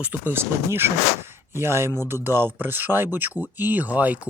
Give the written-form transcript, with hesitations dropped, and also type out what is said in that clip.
Поступив складніше, я йому додав прес-шайбочку і гайку.